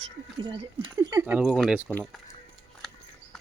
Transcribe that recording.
ఈరోజు. అనుకోకుండా వేసుకున్నాం.